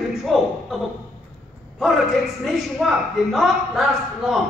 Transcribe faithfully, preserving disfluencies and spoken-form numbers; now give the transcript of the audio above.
Control of politics nationwide did not last long.